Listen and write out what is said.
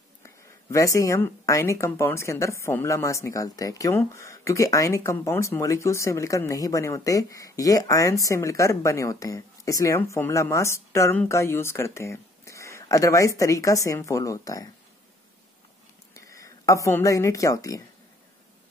वैसे ही हम ionic compounds के अंदर फॉर्मूला मास निकालते हैं। क्यों? क्योंकि ionic compounds molecules से मिलकर नहीं बने होते, ये आयन से मिलकर बने होते हैं, इसलिए हम formula mass term का यूज करते हैं। अदरवाइज तरीका सेम फॉलो होता है। अब फॉर्मूला यूनिट क्या होती है?